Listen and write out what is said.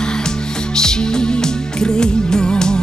și kraj.